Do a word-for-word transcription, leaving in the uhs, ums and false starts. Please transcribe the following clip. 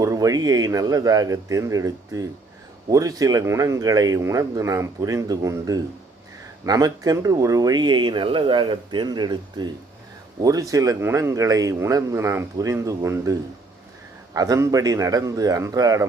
ஒரு வழியை நல்லதாக தேர்ந்தெடுத்து ஒரு சில குணங்களை உணர்ந்து நாம் புரிந்து கொண்டு, நமக்கென்று ஒரு வழியை நல்லதாக தேர்ந்தெடுத்து ஒரு சில குணங்களை உணர்ந்து நாம் புரிந்து கொண்டு அதன்படி நடந்து அன்றாடம்.